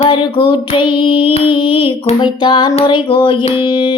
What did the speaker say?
கூற்றை குமைத்தான் உரை கோயில்.